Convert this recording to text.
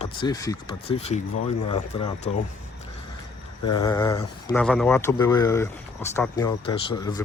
Pacyfik, Pacyfik, wojna, trato. Na Vanuatu były ostatnio też.